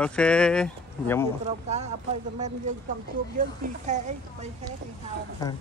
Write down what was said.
OK ខ្ញុំ ត្រូវការ appointment យើងចង់ជួបយើង2ខែអី3ខែគេហៅ។